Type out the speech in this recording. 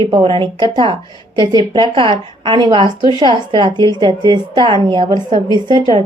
पौराणिक कथा, त्याचे प्रकार आणि वास्तुशास्त्रातील त्याचे स्थान यावर सविस्तर.